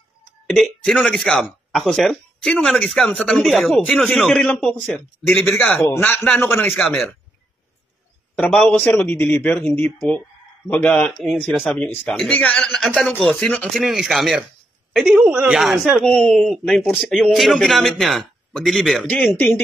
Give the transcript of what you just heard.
Hindi. Sino nag-scam? Ako, sir? Sino nga nag-scam? Sa tanong ko sa'yo. Hindi ako. Sino? Delivery lang po ako, sir. Delivery ka? Oo. Na ano ka ng scammer? Trabaho ko, sir, magdi-deliver, hindi po yung sinasabi yung scammer. Hindi nga, ang tanong ko, sino yung scammer? Eh di yung, ano, Yan. sir, kung 9%, yung Sino ginamit niya? Mag-deliver? GNT, hindi.